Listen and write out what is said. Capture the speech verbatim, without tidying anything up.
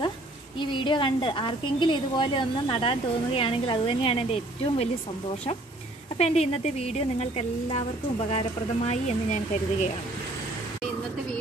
ഈ വീഡിയോ കണ്ട് ആർക്കെങ്കിലും ഇതുപോലെ ഒന്ന് നടാൻ തോന്നുകയാണെങ്കിൽ അത് തന്നെയാണ് എന്റെ ഏറ്റവും വലിയ സന്തോഷം. അപ്പോൾ എന്റെ ഇന്നത്തെ വീഡിയോ നിങ്ങൾക്കെല്ലാവർക്കും ഉപകാരപ്രദമായി എന്ന് ഞാൻ കരുതുകയാണ്. ഇന്നത്തെ.